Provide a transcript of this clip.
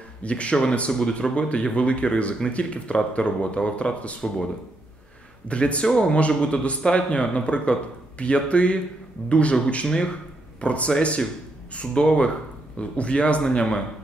Якщо вони це будуть робити, є великий ризик не тільки втратити роботу, але втратити свободу. Для цього може бути достатньо, наприклад, 5 дуже гучних процесів судових з ув'язненнями.